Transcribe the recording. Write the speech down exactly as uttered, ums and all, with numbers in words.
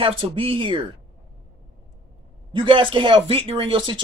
Have to be here. You guys can have victory in your situation.